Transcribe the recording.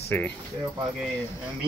Sí. Pero para que.